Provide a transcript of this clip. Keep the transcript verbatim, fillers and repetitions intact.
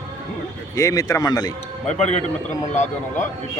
ఏ మిత్ర మండలి? మైపాడిగేటు మిత్ర మండలి ఆధ్వర్యంలో ఈ.